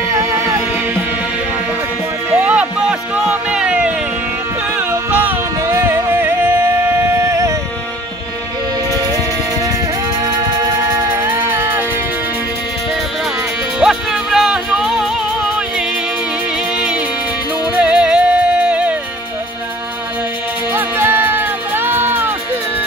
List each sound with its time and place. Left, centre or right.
0.1 s music: right
2.3 s music: centre
5.1 s music: right
10.9 s music: right
13.7 s music: centre
16.7 s music: centre
20.7 s music: right